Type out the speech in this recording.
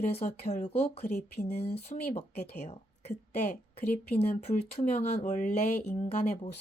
그래서 결국 그리핀은 숨이 멎게 돼요. 그때 그리핀은 불투명한 원래 인간의 모습.